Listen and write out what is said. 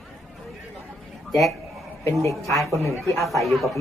แจ็คเป็นเด็กชายคนหนึ่งที่อาศัยอยู่กับ